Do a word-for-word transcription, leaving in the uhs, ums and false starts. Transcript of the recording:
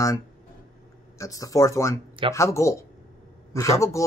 That's the fourth one. Yep. Have a goal. Okay. Have a goal.